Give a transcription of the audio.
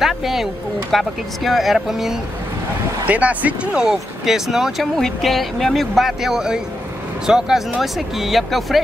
Tá bem, o cabo aqui disse que era pra mim ter nascido de novo, porque senão eu tinha morrido, porque meu amigo bateu, só ocasionou isso aqui, e é porque eu freiei.